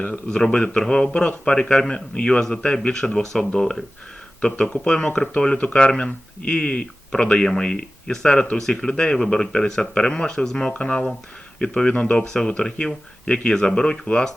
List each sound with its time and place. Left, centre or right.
0.0 s speech: left
4.4 s speech: left